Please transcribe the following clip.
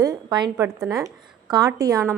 பயன்படுத்தின காட்டு யானை.